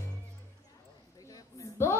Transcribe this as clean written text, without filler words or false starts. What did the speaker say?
S.